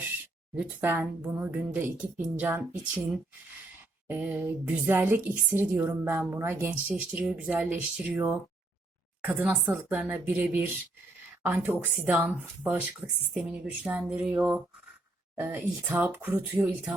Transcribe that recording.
Lütfen bunu günde 2 fincan için. Güzellik iksiri diyorum ben buna. Gençleştiriyor, güzelleştiriyor. Kadın hastalıklarına birebir antioksidan, bağışıklık sistemini güçlendiriyor. İltihap kurutuyor, iltihap.